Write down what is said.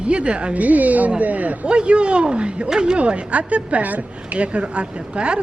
Їде, а він Кіндер. Ой-ой, ой-ой, а тепер? Я кажу, а тепер.